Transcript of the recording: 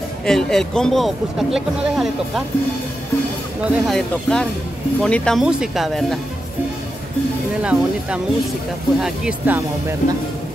El combo cuscatleco no deja de tocar. No deja de tocar. Bonita música, ¿verdad? Miren la bonita música. Pues aquí estamos, ¿verdad?